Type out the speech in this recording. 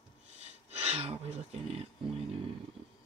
How are we looking at?